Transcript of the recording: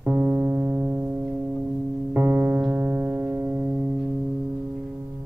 (no speech)